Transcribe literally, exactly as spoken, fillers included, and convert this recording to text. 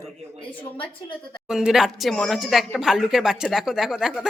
এই সোমবার ছিল তো। বন্ধুরা আসছে, মনে হচ্ছে তো একটা ভাল্লুকের বাচ্চা। দেখো দেখো দেখো।